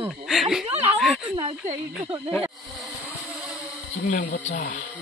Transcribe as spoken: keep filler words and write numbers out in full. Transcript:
Chungleng vacha.